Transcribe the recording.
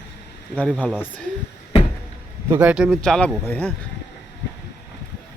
গাড়ি ভালো আছে। তো গাড়িটা আমি চালাবো ভাই, হ্যাঁ।